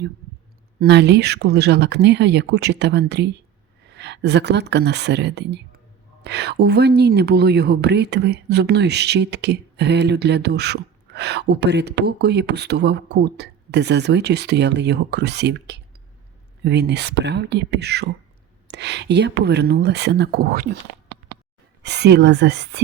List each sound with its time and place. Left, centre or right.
0.8 s a woman's voice: right
21.8 s speech: right